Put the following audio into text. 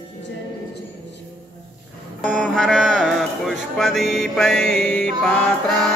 Har पुष्पदीपै Patra.